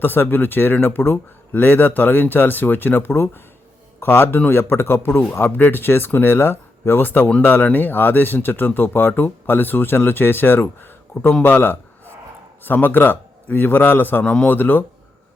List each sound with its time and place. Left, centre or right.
0.0 s speech: left
11.4 s a sound: left
12.6 s speech: left